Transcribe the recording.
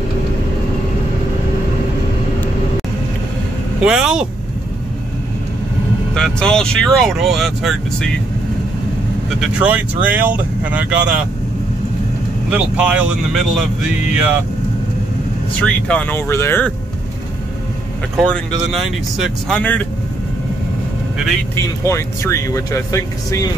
Well, that's all she wrote. Oh, that's hard to see. The Detroit's railed, and I got a little pile in the middle of the 3-ton over there. According to the 9600, at 18.3, which I think seems